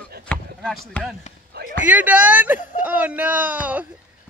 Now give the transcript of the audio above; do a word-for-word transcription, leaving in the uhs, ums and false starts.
I'm actually done. You're done? Oh no.